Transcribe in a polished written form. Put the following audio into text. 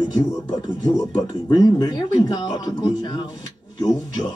You about to remake. Here we go, Uncle Joe. Your job.